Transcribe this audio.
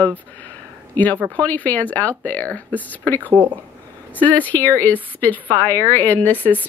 You know, for pony fans out there. This is pretty cool. So this here is Spitfire, and this is